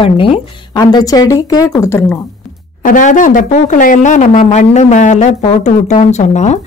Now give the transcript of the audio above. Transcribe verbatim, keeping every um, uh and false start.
பண்ணி அந்த செடிக்கே கொடுத்துடணும். அதாவது அந்த பூக்களை எல்லாம் நம்ம மண்ணு மேலே போட்டு விட்டோம்னு சொன்னால்.